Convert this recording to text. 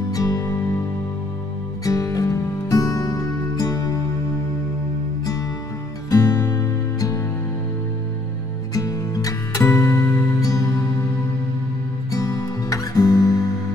(no speech)